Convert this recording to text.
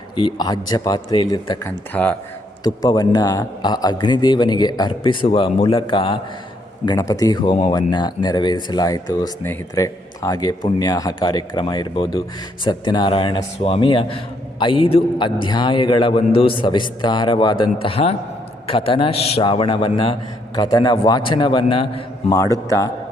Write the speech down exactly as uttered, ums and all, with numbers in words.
ಈ ಆಜ್ಯ ಪಾತ್ರೆಯಲ್ಲಿರ್ತಕ್ಕಂಥ ತುಪ್ಪವನ್ನು ಆ ಅಗ್ನಿದೇವನಿಗೆ ಅರ್ಪಿಸುವ ಮೂಲಕ ಗಣಪತಿ ಹೋಮವನ್ನು ನೆರವೇರಿಸಲಾಯಿತು ಸ್ನೇಹಿತರೆ. ಹಾಗೆ ಪುಣ್ಯಾಹ ಕಾರ್ಯಕ್ರಮ ಇರ್ಬೋದು, ಸತ್ಯನಾರಾಯಣ ಸ್ವಾಮಿಯ ಐದು ಅಧ್ಯಾಯಗಳ ಒಂದು ಸವಿಸ್ತಾರವಾದಂತಹ ಕಥನ ಶ್ರಾವಣವನ್ನು, ಕಥನ ವಾಚನವನ್ನು ಮಾಡುತ್ತಾ.